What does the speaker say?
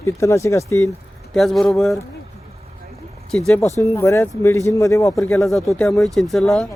पित्तनाशक असतील, त्याचबरोबर चिंचेपासून बऱ्याच मेडिसिनमध्ये वापर केला जातो, त्यामुळे चिंचेला.